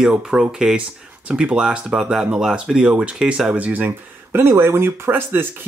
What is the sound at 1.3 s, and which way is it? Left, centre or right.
Speech, right.